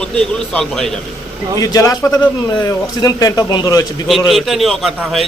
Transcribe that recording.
মধ্যে এগুলো সলভ হয়ে যাবে। এই জেলা হাসপাতালে অক্সিজেন প্ল্যান্টটা বন্ধ রয়েছে, বিকল রয়েছে। এটা নিয়েও কথা।